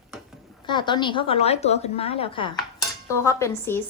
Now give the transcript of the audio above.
ค่ะ ตอนนี้เขาก็ลอยตัวขึ้นมาแล้วค่ะ ตัวเขาเป็นสี